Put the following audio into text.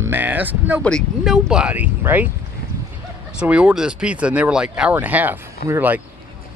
Mask. Nobody, nobody, right? So we ordered this pizza and they were like hour and a half. We were like,